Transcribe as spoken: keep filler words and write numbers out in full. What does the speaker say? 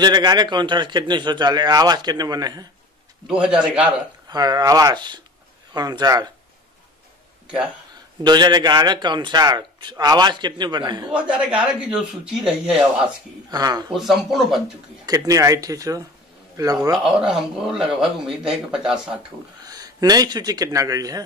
हज़ार ग्यारह के अनुसार कितने शौचालय आवास कितने बने हैं? दो हज़ार ग्यारह। हाँ, आवास अनुसार। क्या? दो हज़ार ग्यारह के अनुसार आवास कितने बने हैं? दो हज़ार ग्यारह की जो सूची रही है आवास की, हाँ, वो संपूर्ण बन चुकी है। कितनी आई थी जो लगभग? और हमको लगभग उम्मीद है कि पचास साठ होगा। नई सूची कितना गई है?